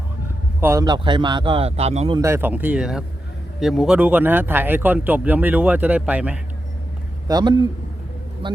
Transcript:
ก็สำหรับใครมาก็ตามน้องนุ่นได้สองที่เลยนะครับ เดี๋ยวหมูก็ดูก่อนนะฮะถ่ายไอคอนจบยังไม่รู้ว่าจะได้ไปไหม แต่มัน